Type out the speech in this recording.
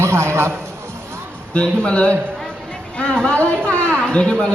ให้ใครครับ เดินขึ้นมาเลย มาเลยค่ะ เดินขึ้นมา